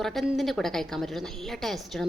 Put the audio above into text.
പൊറോട്ട എന്തിന്റെ കൂടെ കഴിക്കാൻ പറ്റുള്ളൂ, നല്ല ടേസ്റ്റാണ്.